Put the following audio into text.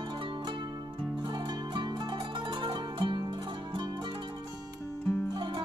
(no speech)